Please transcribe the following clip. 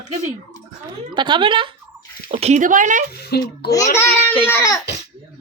তা খাবে না, ও খিদে পায় না।